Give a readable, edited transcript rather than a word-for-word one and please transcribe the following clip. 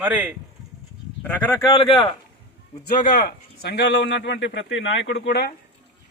మరి రకరకాలుగా ఉద్యోగ సంఘాల్లో ఉన్నటువంటి ప్రతి నాయకుడు కూడా.